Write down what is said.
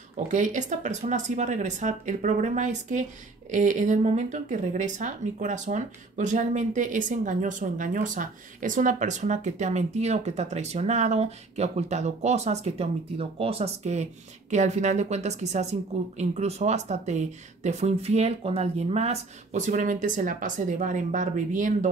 ¿Ok? Esta persona sí va a regresar. El problema es que en el momento en que regresa, mi corazón, pues realmente es engañoso, engañosa. Es una persona que te ha mentido, que te ha traicionado, que ha ocultado cosas, que te ha omitido cosas, que al final de cuentas quizás incluso hasta te fue infiel con alguien más. Posiblemente se la pase de bar en bar bebiendo.